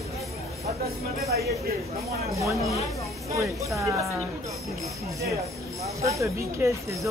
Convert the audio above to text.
Omoni oyo eza télévision, so tobi kese.